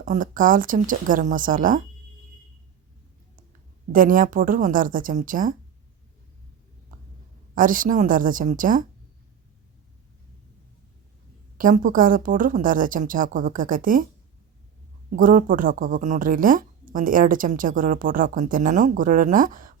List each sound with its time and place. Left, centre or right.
0.0 s speech: right
3.9 s speech: right
7.5 s speech: right
11.5 s speech: right
15.1 s speech: right